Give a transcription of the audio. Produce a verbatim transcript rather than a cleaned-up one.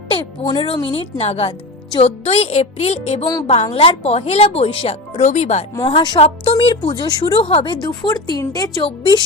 পনেরো মিনিট নাগাদ, চোদ্দই এপ্রিল এবং বাংলার পহেলা বৈশাখ রবিবার। মহাসপ্তমীর পুজো শুরু হবে দুপুর তিনটে চব্বিশ।